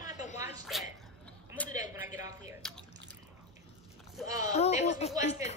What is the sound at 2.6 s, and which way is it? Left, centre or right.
Drip, centre.